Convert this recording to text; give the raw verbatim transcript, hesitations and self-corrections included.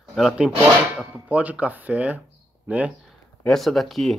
Ela tem pó de, pó de café, né? Essa daqui.